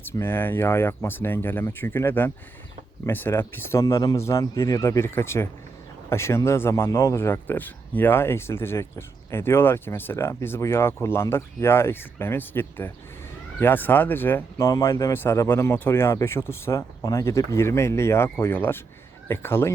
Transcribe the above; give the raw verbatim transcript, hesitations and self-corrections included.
Etmeye, yağ yakmasını engelleme. Çünkü neden? Mesela pistonlarımızdan bir ya da birkaçı aşındığı zaman ne olacaktır? Yağ eksiltecektir. E diyorlar ki mesela biz bu yağı kullandık, yağ eksiltmemiz gitti. Ya sadece normalde mesela arabanın motor yağı beş otuzsa ona gidip yirmi elli yağ koyuyorlar. E kalın.